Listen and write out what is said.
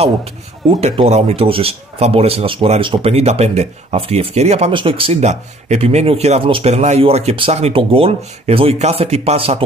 Out. Ούτε τώρα ο Μητρούζης θα μπορέσει να σκοράρει στο 55 αυτή η ευκαιρία. Πάμε στο 60. Επιμένει ο Κεραυνός, περνάει η ώρα και ψάχνει τον γκολ. Εδώ η κάθετη πάσα, το